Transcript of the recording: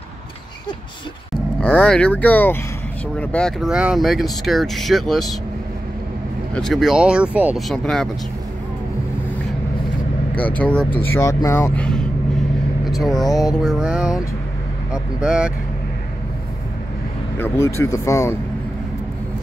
All right, here we go. So we're gonna back it around. Megan's scared shitless. It's gonna be all her fault if something happens. Gotta tow her up to the shock mount. Gotta tow her all the way around, up and back. Gonna Bluetooth the phone.